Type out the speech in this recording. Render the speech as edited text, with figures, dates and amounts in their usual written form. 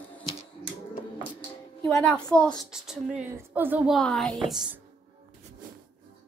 You are now forced to move, otherwise.